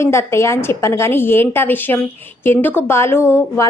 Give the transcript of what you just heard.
అత్తయ్య అని చెప్పాను. కానీ ఏంటా విషయం, ఎందుకు బాలు?